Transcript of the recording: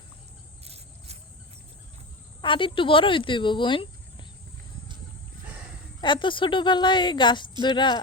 আর একটু বড় হইতে হইব বোন, এত ছোটবেলায় গাছ ধরা।